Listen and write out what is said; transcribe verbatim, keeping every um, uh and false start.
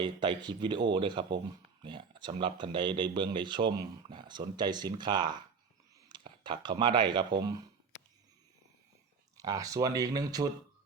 ใต้คลิปวิดีโอด้วยครับผมเนี่ยสำหรับท่านใดได้เบิ่งได้ชมนะสนใจสินค้า ทักเข้ามาได้ครับผม อ่าส่วนอีกหนึ่งชุด